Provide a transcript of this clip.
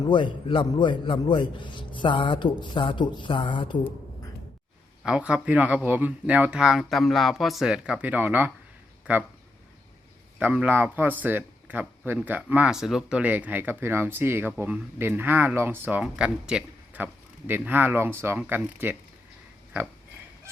รวยร่ำรวยร่ำรวย สาธุ สาธุ สาธุ เอาครับพี่น้องครับผม แนวทางตำลาวพ่อเสริฐครับพี่น้องเนาะ ครับ ตำลาวพ่อเสริฐครับเพิ่นกะมาสรุปตัวเลขให้กับพี่น้องซี่ครับผมเด่น5รอง2กัน7ครับเด่น5รอง2กัน7ครับ